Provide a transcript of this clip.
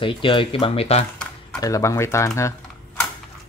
Sẽ chơi cái băng metan. Đây là băng metan ha.